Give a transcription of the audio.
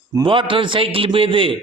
Motor cycle மீது.